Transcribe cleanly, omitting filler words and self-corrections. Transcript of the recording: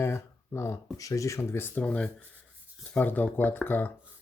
No, 62 strony, twarda okładka.